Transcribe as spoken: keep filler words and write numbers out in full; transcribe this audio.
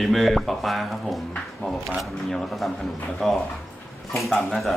ฝีมือป้าป้าครับผมบอกป้าป้าทำเงี้ยวแล้วก็ตำขนุนแล้วก็ ส้มตำน่าจะ